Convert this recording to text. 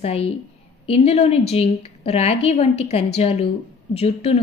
ఇందులోని జింక్, రాగి వంటి ఖనిజాలు జుట్టును.